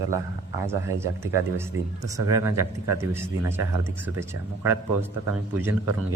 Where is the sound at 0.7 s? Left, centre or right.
Centre.